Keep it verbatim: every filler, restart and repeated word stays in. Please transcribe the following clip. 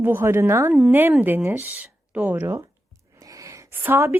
Buharına nem denir. Doğru. Sabit.